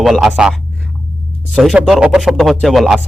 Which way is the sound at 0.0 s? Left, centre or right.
Centre.